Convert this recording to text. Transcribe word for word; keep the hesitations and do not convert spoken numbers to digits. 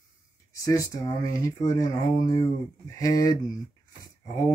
system. I mean, he put in a whole new head and a whole